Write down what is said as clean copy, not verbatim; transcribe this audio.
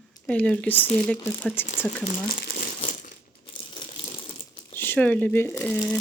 El örgüsü yelek ve patik takımı. Şöyle bir